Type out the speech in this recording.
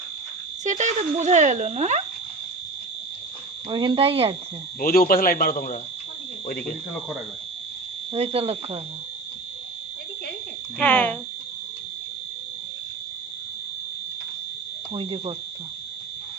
সেটাই তো বোঝা গেল না। ওইখানটাই আছে। ওই যে ওপাশে লাইট মারো তোমরা, ওইদিকে। ওদিকটা লক্ষ্য রাখবে। ওদিকটা লক্ষ্য রাখো। হ্যাঁ। ওই যে কর্তা।